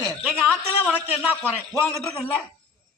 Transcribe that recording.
எங்க ஆத்துல உனக்கு என்ன குறை? உன்கிட்ட இருக்குல்ல.